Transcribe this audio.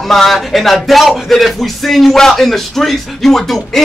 Mine, and I doubt that if we seen you out in the streets, you would do